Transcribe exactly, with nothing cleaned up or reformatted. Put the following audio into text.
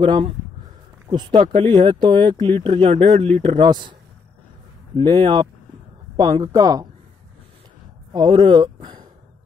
ग्राम कुश्ता कली है तो एक लीटर या डेढ़ लीटर रस लें आप भंग का और।